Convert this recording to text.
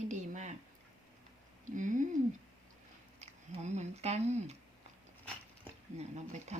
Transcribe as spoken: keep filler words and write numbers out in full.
ดีมาก อืม หอมเหมือนกัน นะลองไปทำ